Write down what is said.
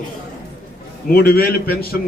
3000 pension.